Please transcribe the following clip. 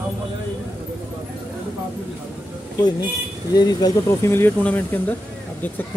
कोई नहीं, ये इस भाई को ट्रॉफी मिली है टूर्नामेंट के अंदर, आप देख सकते हैं।